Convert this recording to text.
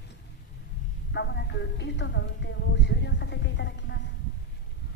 まもなくリフトの運転を終了させていただきます。